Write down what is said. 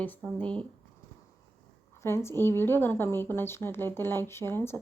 ఇస్తుంది. ఫ్రెండ్స్, ఈ వీడియో కనుక మీకు నచ్చినట్లయితే like, share and.